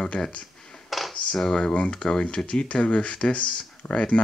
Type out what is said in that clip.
that, so I won't go into detail with this right now.